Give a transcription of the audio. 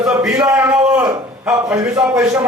Bill आहे अंगावर, ह्या फडणवीसा पैसे.